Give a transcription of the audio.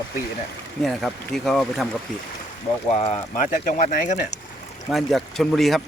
กะปิเนี่ย เนี่ยนะครับที่เขาเอาไปทำกะปิ บอกว่ามาจากจังหวัดไหนครับเนี่ย มาจากชลบุรีครับ